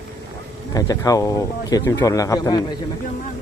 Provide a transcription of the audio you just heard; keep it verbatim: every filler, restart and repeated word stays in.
ใกล้จะเข้าเขตชุมชนแล้วครับท่าน เยอะมากเลยใช่ไหม